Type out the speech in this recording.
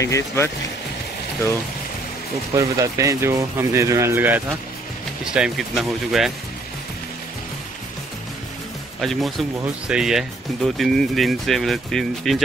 इस बार। तो ऊपर बताते हैं जो हमने रोनाल्ड लगाया था इस टाइम कितना हो चुका है। आज मौसम बहुत सही है, 2-3 दिन से मतलब तीन।